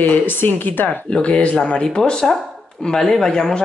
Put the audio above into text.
Sin quitar lo que es la mariposa, ¿vale? Vayamos.